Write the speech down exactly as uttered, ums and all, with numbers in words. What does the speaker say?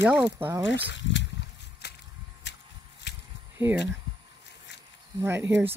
Yellow flowers here. Right here's